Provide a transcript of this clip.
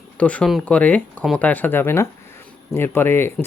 তোষণ করে ক্ষমতায় আসা যাবে না। এরপরে।